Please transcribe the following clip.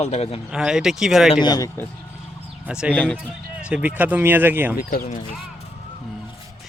ফল দেখার জন্য। হ্যাঁ, এটা কি ভ্যারাইটি? মিয়াজাকি আছে। আচ্ছা, এটা সে বিখ্যাত মিয়াজাকি আম। বিখ্যাত মিয়াজাকি।